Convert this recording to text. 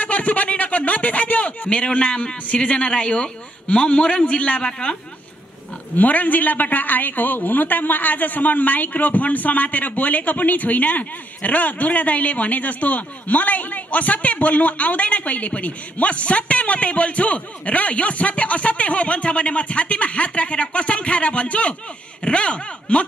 गर्छु भने यिनीहरूको नतिजा दियो। मेरो नाम सृजना राई हो। म मोरङ जिल्लाबाट आएको हो। हुनु त म आजसम्म माइक्रोफोन समातेर बोलेको पनि छुइनँ र दुर्गा दाईले भने जस्तो मलाई असत्य बोल्नु आउँदैन कहिले पनि। म सत्य मात्रै बोल्छु र यो सत्य असत्य हो भन्छ भने म छातीमा हात राखेर कसम खाएर भन्छु र म।